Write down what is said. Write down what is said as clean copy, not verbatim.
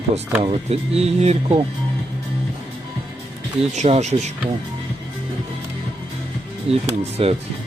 Поставити і гірку, і чашечку, і пінцет.